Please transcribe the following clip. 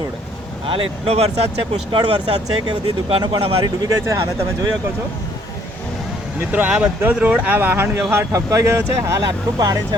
હાલ એટલો વરસાદ છે, પુષ્કળ વરસાદ છે કે બધી દુકાનો પણ અમારી ડૂબી ગઈ છે. સામે તમે જોઈ શકો છો મિત્રો, આ બધો જ રોડ, આ વાહન વ્યવહાર ઠપકાઈ ગયો છે. હાલ આટલું પાણી છે.